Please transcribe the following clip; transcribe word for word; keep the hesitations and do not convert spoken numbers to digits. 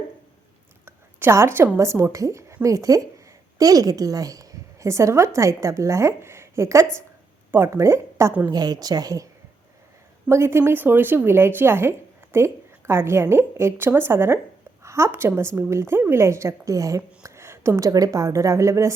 चार चम्मच मोठे मी इथे तेल घेतलेलं आहे. हे सर्व साहित्य आपल्याला आहे एकाच पॉटमध्ये टाकून घ्यायचे आहे. मग इथे मी थोडीशी विलायची आहे ते काढली आणि एक चमच साधारण हाफ चम्मच मी इथे विलायची टाकली आहे. तुमच्याकडे पावडर अवेलेबल.